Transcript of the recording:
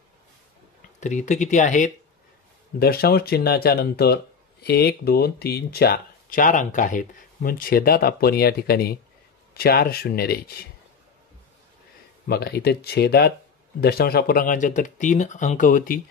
तर इथं किती आहेत? दशांश चिन्हाच्या नंतर 1, 2, 3, 4, 4 अंक आहेत, म्हणून छेदात आपण या ठिकाणी 4 शून्य द्यायची. बघा, इथे छेदात दशांश अपूर्णांकांच्या तर 3 अंक होती.